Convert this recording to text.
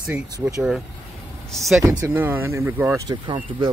Seats, which are second to none in regards to comfortability.